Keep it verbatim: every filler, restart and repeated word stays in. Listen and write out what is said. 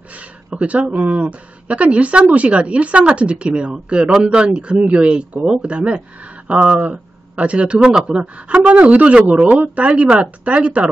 어, 그죠? 음, 약간 일산 도시가, 일산 같은 느낌이에요. 그 런던 근교에 있고, 그 다음에, 어, 아, 제가 두 번 갔구나. 한 번은 의도적으로 딸기밭, 딸기 따러.